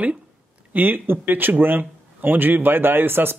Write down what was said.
e o Petitgrain, onde vai dar essas